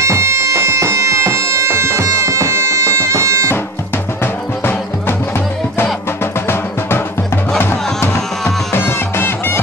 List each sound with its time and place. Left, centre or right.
0.0 s bagpipes: right
4.2 s music: left
6.4 s music: left